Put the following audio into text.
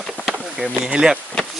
คือมีให้เลือก